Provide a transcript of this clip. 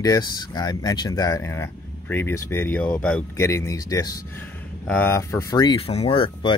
Discs. I mentioned that in a previous video about getting these discs for free from work, but